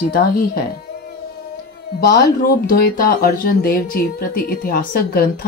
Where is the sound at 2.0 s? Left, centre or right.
Left.